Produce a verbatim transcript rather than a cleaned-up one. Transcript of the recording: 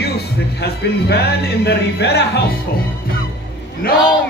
Music has been banned in the Rivera household. No.